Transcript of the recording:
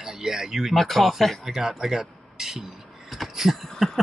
Yeah, you and your coffee. I got tea.